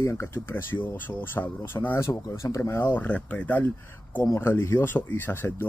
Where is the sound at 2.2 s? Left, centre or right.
Left.